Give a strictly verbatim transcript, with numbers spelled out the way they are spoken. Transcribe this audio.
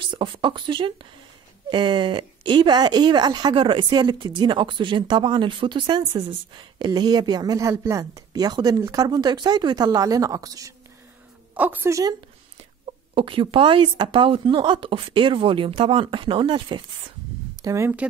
Of oxygen. آه إيه بقى إيه بقى الحاجة الرئيسية اللي بتدينا أكسجين؟ طبعا ال photosynthesis اللي هي بيعملها ال plant، بياخد ال carbon dioxide ويطلع لنا أكسجين. Oxygen occupies about نقط of air volume. طبعا إحنا قلنا ال fifth، تمام كده.